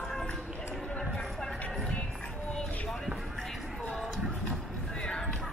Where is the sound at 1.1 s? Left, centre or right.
Centre.